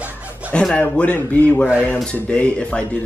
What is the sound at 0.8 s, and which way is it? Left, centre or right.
Speech, left.